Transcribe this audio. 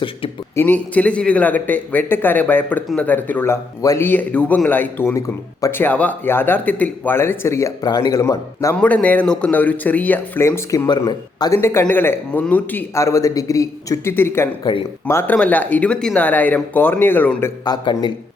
സൃഷ്ടിപ്പ്. ഇനി ചില ജീവികളാകട്ടെ വേട്ടക്കാരെ ഭയപ്പെടുത്തുന്ന തരത്തിലുള്ള വലിയ രൂപങ്ങളായി തോന്നിക്കുന്നു. പക്ഷെ അവ യാഥാർത്ഥ്യത്തിൽ വളരെ ചെറിയ പ്രാണികളുമാണ്. നമ്മുടെ നേരെ നോക്കുന്ന ഒരു ചെറിയ ഫ്ലെയിം സ്കിമ്മറിന് അതിന്റെ കണ്ണുകളെ 360 ഡിഗ്രി ചുറ്റിത്തിരിക്കാൻ കഴിയും. മാത്രമല്ല 24,000 കോർണിയകളുണ്ട് ആ കണ്ണിൽ.